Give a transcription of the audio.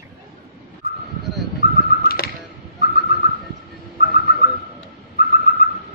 करे भाई,